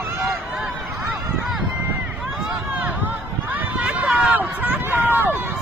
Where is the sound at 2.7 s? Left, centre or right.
Right.